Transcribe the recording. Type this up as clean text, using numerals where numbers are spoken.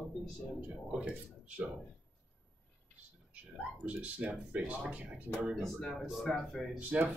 Okay, so Snapchat, or is it Snap Face? I can never remember. It's Snap Face. Snap.